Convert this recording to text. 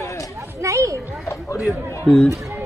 नहीं।